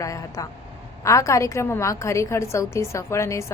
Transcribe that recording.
હતા. આ કાર્યક્રમમાં ખરેખર સૌથી સફળ અને